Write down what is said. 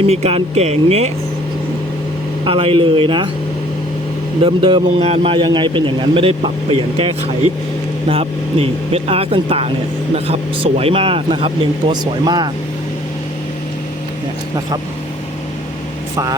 มีการแก่แงะ อะไรเลยนะ เดิมๆโรงงานมายังไงเป็นอย่างนั้นไม่ได้ปรับเปลี่ยนแก้ไข นะครับ นี่เม็ดอาร์คต่างๆเนี่ยนะครับ สวยมากนะครับเรียงตัวสวยมาก เนี่ยนะครับ ฝา